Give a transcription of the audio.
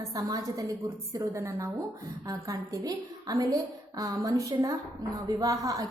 ಸಮಾಜದಲ್ಲಿ ಗುರುತಿಸಿರೋದನ್ನು ನಾವು ಕಾಣ್ತೀವಿ. ಆಮೇಲೆ ಮನುಷ್ಯನ ವಿವಾಹ.